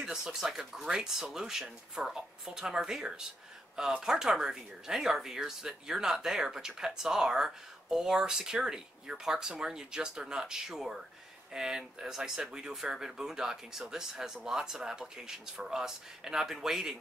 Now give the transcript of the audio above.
This looks like a great solution for full-time RVers, part-time RVers, any RVers that you're not there but your pets are, or security. You're parked somewhere and you just are not sure. And as I said, we do a fair bit of boondocking, so this has lots of applications for us. And I've been waiting.